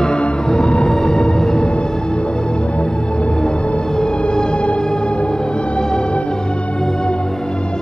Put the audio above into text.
(no speech)